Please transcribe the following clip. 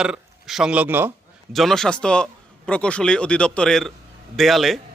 সংলগ্ন জনস্বাস্থ্য প্রকৌশলী অধিদপ্তরের দেয়ালে।